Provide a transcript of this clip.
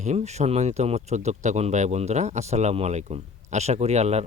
সম্মানিত মৎস্য উদ্যোক্তাগণ ভাই বন্ধুরা, আসসালামু আলাইকুম। আশা করি আল্লাহর